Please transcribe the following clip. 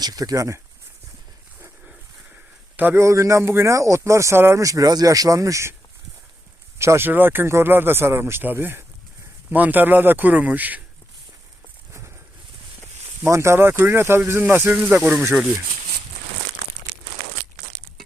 Çıktık yani. Tabii o günden bugüne otlar sararmış biraz, yaşlanmış. Çarşılar, kınkorlar da sararmış tabii. Mantarlar da kurumuş. Mantarlar kuruyunca tabii bizim nasibimiz de kurumuş oluyor.